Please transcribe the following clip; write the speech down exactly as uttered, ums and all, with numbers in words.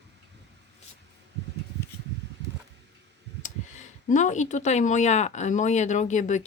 No i tutaj moja, moje drogie byki.